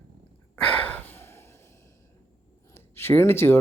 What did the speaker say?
ക്ഷീണിച്ചു.